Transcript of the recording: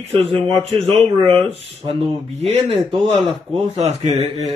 Us and watches over us. Cuando viene todas las cosas que